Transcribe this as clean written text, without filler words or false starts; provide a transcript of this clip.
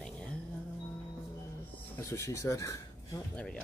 That's what she said. Oh, there we go.